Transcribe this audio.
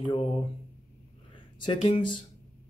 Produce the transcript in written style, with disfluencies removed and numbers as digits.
Your settings.